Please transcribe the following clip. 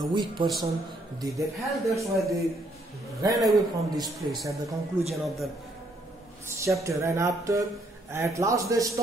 Weak person, they felt, that's why they ran away from this place at the conclusion of the chapter. And after, at last they